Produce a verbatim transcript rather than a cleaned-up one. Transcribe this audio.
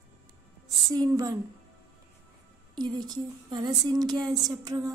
Scene one, ये देखिए पहला सीन क्या है इस चैप्टर का।